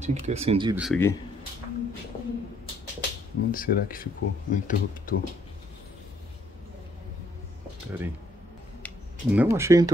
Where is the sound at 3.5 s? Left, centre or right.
Left.